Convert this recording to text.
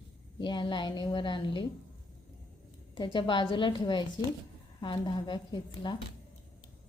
या लाईनीवर आणली, त्याच्या बाजूला ठेवायची. हा धागा खेचला.